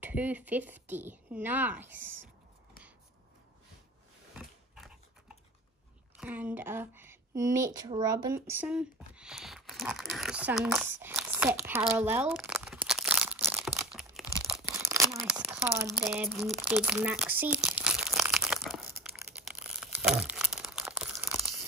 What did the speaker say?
250. Nice. And Mitch Robinson, Sunset Parallel. Nice card there, Big Maxi.